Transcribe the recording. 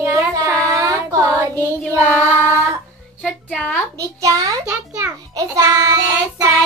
皆さん、こんにちは。しょっちゃん、りっちゃん、キャッチャン、SRS。